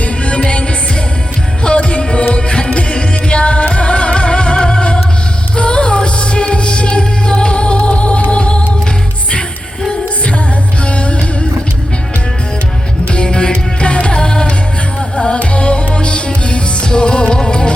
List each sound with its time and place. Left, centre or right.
0.0 s music: left
10.8 s music: left
13.2 s music: left